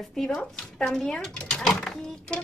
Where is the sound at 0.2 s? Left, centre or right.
Centre.